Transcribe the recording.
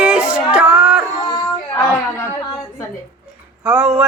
Star.